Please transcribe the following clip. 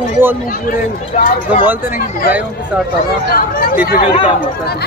बोलूँ पूरे तो बोलते ना कि लुगाइयों के साथ थोड़ा डिफिकल्ट काम होता है।